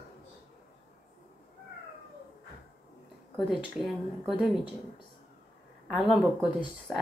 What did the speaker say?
გოდე ჭკვიანია, გოდე მიჯერებს. არ ვამბობ გოდეს.